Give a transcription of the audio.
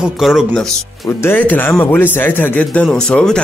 قراره بنفسه. واتضايقت العمة بولي ساعتها جدا وصوبت.